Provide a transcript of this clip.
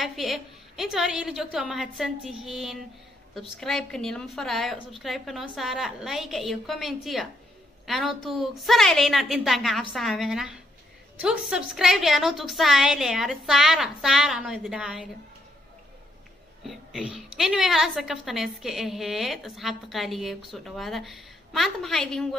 Inta hore iila joogto waa mahadsan tihiin. Subscribe-ka nilama faraayo, subscribe-ka noo saara, like iyo commentiga. Anoo tuugsanay le inaan dhintaan ka cabsaha, micnaha tuug subscribe le anoo tuugsahay le ari saara saara anoo idi dhahayle. Anyway, halaasa kaftana iska ahayd. Asxaabta qaaliga ee kusoo dhawaada. Maanta maxaa idin?